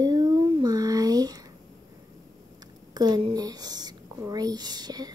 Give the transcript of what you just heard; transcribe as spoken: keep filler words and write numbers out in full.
Oh my goodness gracious.